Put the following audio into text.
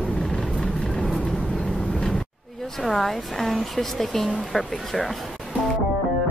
We just arrived and she's taking her picture.